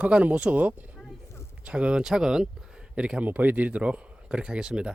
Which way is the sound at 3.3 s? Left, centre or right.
Right.